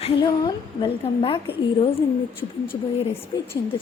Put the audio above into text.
Hello all, welcome back. ఈరోజు నేను మీకు చూపించబోయే రెసిపీ చింత.